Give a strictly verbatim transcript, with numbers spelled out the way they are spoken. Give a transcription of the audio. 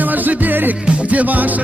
Ваш же берег, где ваша